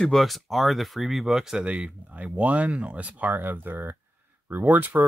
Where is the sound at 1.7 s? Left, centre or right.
Centre.